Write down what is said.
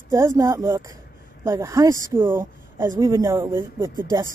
Does not look like a high school as we would know it with the desks.